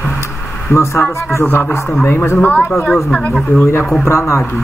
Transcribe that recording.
Lançadas jogáveis também, mas eu não vou comprar as duas não. Eu iria comprar a Nagi.